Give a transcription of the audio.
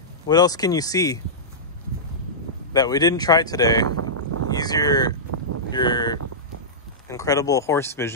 What else can you see that we didn't try today? Use your incredible horse vision.